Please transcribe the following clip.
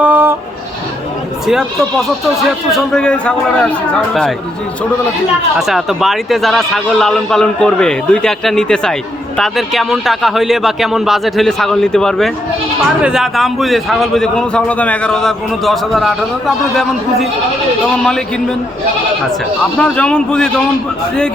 76, 75, 76 সাল থেকে এই ছাগলের আছি, ছাগল তাই? জি, ছোটোবেলা থেকে। আচ্ছা, তো বাড়িতে যারা ছাগল লালন পালন করবে, দুইটা একটা নিতে চাই, তাদের কেমন টাকা হইলে বা কেমন বাজেট হইলে ছাগল নিতে পারবে? পারবে, যা দাম বুঝে ছাগল বুঝে। কোনো ছাগলের দাম 11,000, কোনো 10,000, 8,000। তো আপনি যেমন পুঁজি তেমন মালিক কিনবেন। আচ্ছা। আপনার যেমন পুঁজি তেমন।